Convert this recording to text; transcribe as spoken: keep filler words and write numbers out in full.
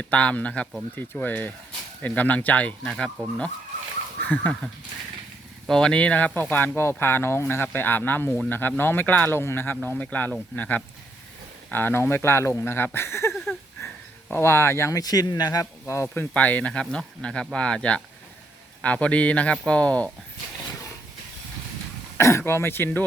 ตามนะครับ ผมที่ช่วยเป็นกำลังใจนะครับ ผมเนาะ ก็วันนี้นะครับพ่อควานก็พาน้องนะครับ ไปอาบน้ำมูลนะครับ น้องไม่กล้าลงนะครับ น้องไม่กล้าลงนะครับ อ่าน้องไม่กล้าลงนะครับ เพราะว่ายังไม่ชินนะครับ ก็เพิ่งไปนะครับเนาะนะครับ ว่าจะ อ่าพอดีนะครับก็ ก็ไม่ชินด้วย